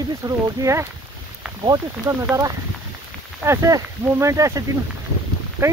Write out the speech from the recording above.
भी शुरू हो गई है। बहुत ही सुंदर नज़ारा, ऐसे मोमेंट ऐसे दिन कई।